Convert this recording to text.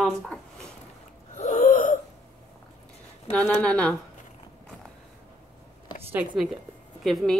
No, no, no, no. Strikes makeup. Give me.